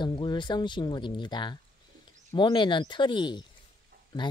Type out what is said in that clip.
덩굴성 식물입니다. 몸에는 털이